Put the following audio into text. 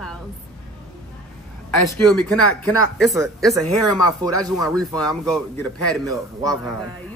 House. Excuse me, can I, it's a hair in my food. I just want a refund. I'm gonna go get a patty melt from Waffle House.